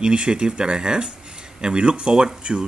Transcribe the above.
initiative that I have, and we look forward to